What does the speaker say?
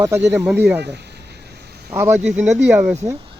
માતાજીને મંદિર આગળ. આ બાજુથી નદી આવે છે.